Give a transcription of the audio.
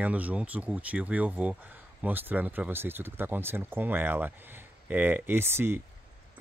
Juntos o cultivo e eu vou mostrando para vocês tudo que está acontecendo com ela. Esse